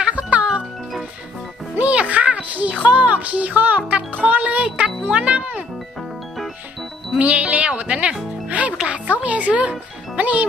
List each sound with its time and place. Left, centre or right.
0.0 s music: right
1.8 s music: right
5.0 s speech: right
7.2 s speech: right